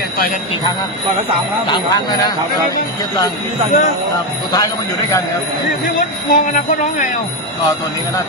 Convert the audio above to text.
ต่อยกันกี่ครั้งครับ ต่อยกันสามครั้ง สามครั้งแล้วนะครับ เทียบกันครับสุดท้ายก็มาอยู่ด้วยกันครับ พี่วุฒิมองอนาคตน้องไงเอา ก็ตัวนี้ก็น่า